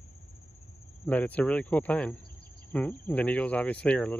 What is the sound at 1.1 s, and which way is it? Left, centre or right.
Speech, centre.